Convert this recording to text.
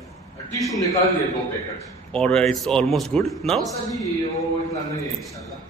Tissue निकाल दिए दो पैकेट। और it's almost good now. बस अभी वो इतना नहीं है इंशाल्लाह।